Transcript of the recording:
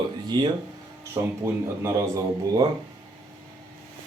Є, шампунь одноразова була.